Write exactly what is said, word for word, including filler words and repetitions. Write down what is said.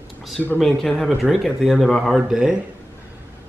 Superman can't have a drink at the end of a hard day.